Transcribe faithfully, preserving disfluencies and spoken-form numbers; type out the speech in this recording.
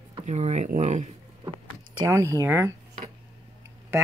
All right, well, down here,